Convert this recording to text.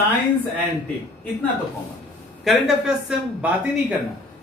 Science and take, इतना तो common. Current affairs से हम बात ही नहीं करना।